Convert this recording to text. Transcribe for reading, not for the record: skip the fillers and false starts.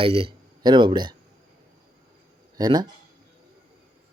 पाहिजे. हे रे बाबड्या, है ना?